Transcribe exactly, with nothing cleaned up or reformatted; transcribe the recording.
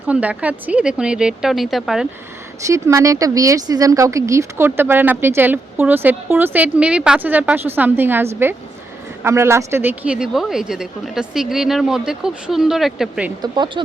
এখন দেখাচ্ছি। দেখুন, এই রেডটাও নিতে পারেন। শীত মানে একটা বিয়ের সিজন, কাউকে গিফট করতে পারেন আপনি চাইলে। পুরো সেট পুরো সেট মেবি পাঁচ হাজার পাঁচশো সামথিং আসবে। আমরা লাস্টে দেখিয়ে দিব। এই যে দেখুন, এটা সি গ্রিনের মধ্যে খুব সুন্দর একটা প্রিন্ট। তো পছন্দ।